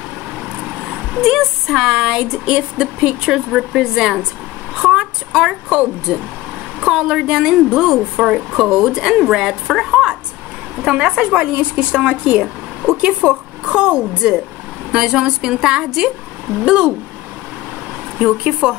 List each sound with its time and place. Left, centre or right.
0.8 s speech: centre
4.8 s a sound: centre
5.7 s speech: centre
18.2 s speech: centre